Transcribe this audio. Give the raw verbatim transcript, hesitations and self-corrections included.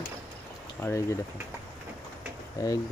আর এই যে দেখো একদম।